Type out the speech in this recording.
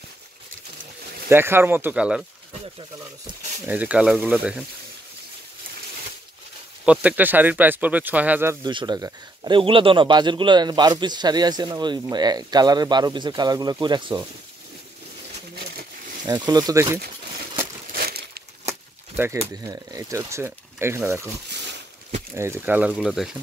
দেখার মতো কালার। এই যে কালারগুলো দেখেন, প্রত্যেকটা শাড়ির প্রাইস পড়বে 6200 টাকা। আরে ওগুলো দাও না, বাজেটগুলো 12 পিস শাড়ি আছে না, ওই কালারের 12 পিসের কালারগুলো কই রাখছো? হ্যাঁ খুলো তো দেখি, দেখিয়ে দি। হ্যাঁ এটা হচ্ছে এখানে দেখো, এই যে কালারগুলো দেখেন।